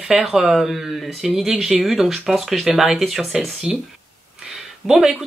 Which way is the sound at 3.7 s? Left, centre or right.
Centre.